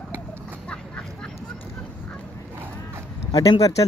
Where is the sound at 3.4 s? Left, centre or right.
Left.